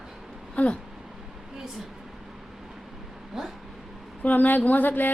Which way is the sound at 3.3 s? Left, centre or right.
Centre.